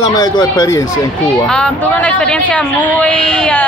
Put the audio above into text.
Háblame de tu experiencia en Cuba. Tuve una experiencia muy